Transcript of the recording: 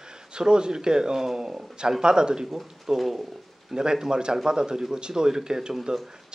서로 이렇게 잘 받아들이고 또 내가 했던 말을 잘 받아들이고 지도 이렇게 좀 더.